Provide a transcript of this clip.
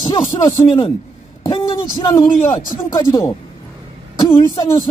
치욕스러웠으면은 100년이 지난 우리가 지금까지도 그 을사년수.